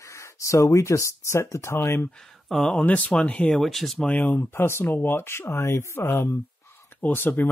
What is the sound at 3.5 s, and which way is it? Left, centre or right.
Speech, centre.